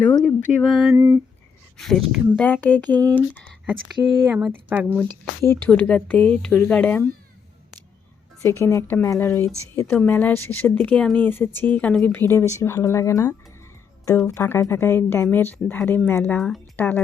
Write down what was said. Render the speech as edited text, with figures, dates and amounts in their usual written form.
Hello everyone, welcome back again. আজকে আমাদের বাঘমুন্ডিতে ঠুরগাতে ঠুরগা dam, সেখানে একটা মেলা রয়েছে। তো মেলার শেষের দিকে আমি এসেছি, কেন কি ভিড়ে বেশি ভালো লাগে না। তো ফাঁকায় ফাঁকায় ড্যামের ধারে মেলা একটা আলাদা।